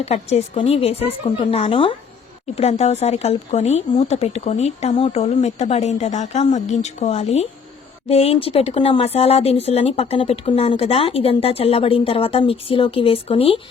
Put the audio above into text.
Cut చేసుకొని వేసేసుకుంటున్నాను. ఇప్పుడంతా ఒకసారి కలుపుకొని మూత పెట్టుకొని టమోటోలు మెత్తబడేంత దాకా మగ్గించుకోవాలి. వేయించి పెట్టుకున్న మసాలా దినుసులని పక్కన పెట్టుకున్నాను కదా, ఇదంతా చల్లబడిన తర్వాత మిక్సీలోకి వేసుకొని.